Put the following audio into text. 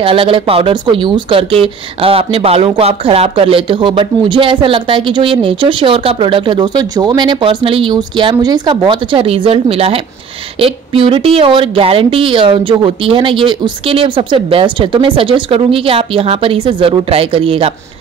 अलग अलग पाउडर्स को यूज़ करके अपने बालों को आप ख़राब कर लेते हो। बट मुझे ऐसा लगता है कि जो ये नेचर श्योर का प्रोडक्ट है दोस्तों, जो मैंने पर्सनली यूज़ किया है, मुझे इसका बहुत अच्छा रिजल्ट मिला है। एक प्योरिटी और गारंटी जो होती है ना, ये उसके लिए सबसे बेस्ट है। तो मैं सजेस्ट करूंगी कि आप यहाँ पर इसे ज़रूर ट्राई करिएगा।